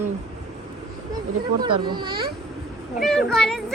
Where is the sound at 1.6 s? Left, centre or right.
Centre.